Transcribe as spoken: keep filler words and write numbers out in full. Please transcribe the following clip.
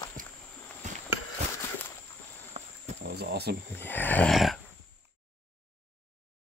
That was awesome. Yeah.